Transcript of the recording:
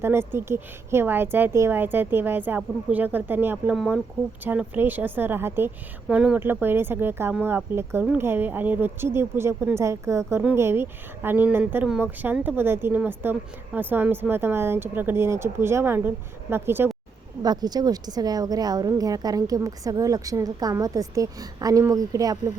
नसते की हे व्हायचं आहे, ते व्हायचं आहे, ते व्हायचं आहे. आपण पूजा करताना आपलं मन खूप छान फ्रेश असं राहते. म्हणून म्हटलं पहिले सगळे कामं आपले करून घ्यावे आणि रोजची देवपूजा पण करून घ्यावी आणि नंतर मग शांत पद्धतीने मस्त स्वामी समर्थ महाराजांची प्रकट दिनाची पूजा मांडून बाकीच्या बाकीच्या गोष्टी सगळ्या वगैरे आवरून घ्या, कारण की मग सगळं लक्ष कामात असते. आणि मग इकडे आपलं.